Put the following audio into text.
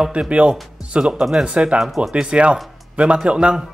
LTPO, sử dụng tấm nền C8 của TCL. Về mặt hiệu năng,